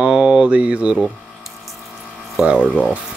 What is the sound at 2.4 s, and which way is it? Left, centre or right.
Speech, right.